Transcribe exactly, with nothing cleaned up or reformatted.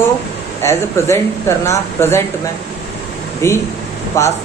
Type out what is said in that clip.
As a present करना present में भी पास्ट।